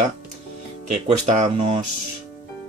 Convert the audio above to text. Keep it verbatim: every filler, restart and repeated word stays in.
Que cuesta unos.